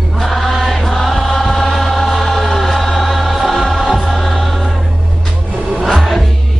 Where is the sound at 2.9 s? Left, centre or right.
Centre.